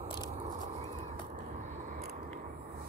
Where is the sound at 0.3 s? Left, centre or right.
Right.